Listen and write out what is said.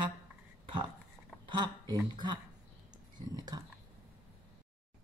Cup, pop, pop in cup. It's in the cup.